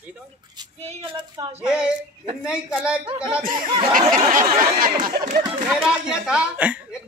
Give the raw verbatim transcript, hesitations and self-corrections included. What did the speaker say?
यही गलत था। ये इनने ही गलत गलत। मेरा ये था। एक।